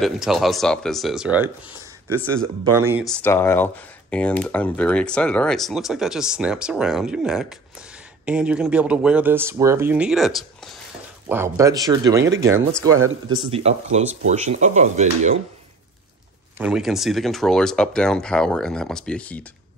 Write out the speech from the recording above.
It and tell how soft this is, right? This is bunny style, and I'm very excited. All right, so it looks like that just snaps around your neck, and you're gonna be able to wear this wherever you need it. Wow, Bedsure doing it again. Let's go ahead. This is the up-close portion of our video, and we can see the controllers, up, down, power, and that must be a heat.